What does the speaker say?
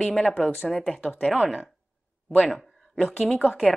La producción de testosterona? Bueno, los químicos que